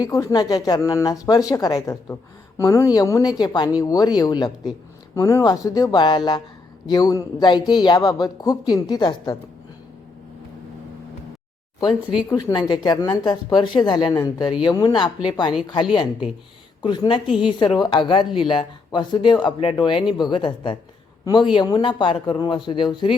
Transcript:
श्रीकृष्णाच्या चरणांना स्पर्श करायचा असतो, म्हणून यमुनेचे पाणी वर येऊ लागते. म्हणून वासुदेव बाळाला घेऊन जायचे याबाबत खूप चिंतित असतात. पण श्रीकृष्णांच्या चरणांचा स्पर्श झाल्यानंतर यमुना आपले पाणी खाली आणते. कृष्णाची ही सर्व अगाध लीला वासुदेव आपल्या डोळ्यांनी बघत असतात. मग यमुना पार करून वासुदेव श्री.